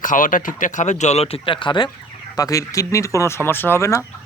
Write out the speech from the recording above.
খাওয়াটা ঠিকঠাক খাবে, জলও ঠিকঠাক খাবে, পাখির কিডনির কোনো সমস্যা হবে না।